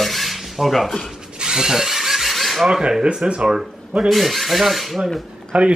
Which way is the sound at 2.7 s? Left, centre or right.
Right.